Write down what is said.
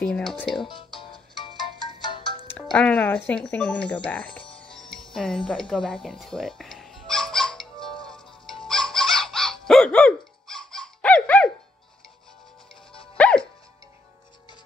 Female too. I don't know. I think I'm gonna go back and go back into it.